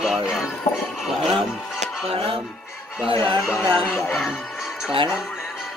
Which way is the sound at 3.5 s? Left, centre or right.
Left.